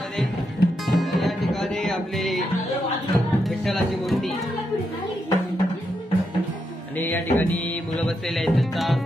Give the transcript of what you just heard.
या ठिकाणी आपली विठ्ठलाची मूर्ती आणि या ठिकाणी मुलं बसलेले आहेत, त्यांचा.